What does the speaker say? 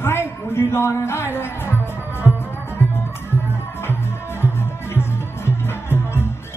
ไป กูยืนรอนะ ได้เลย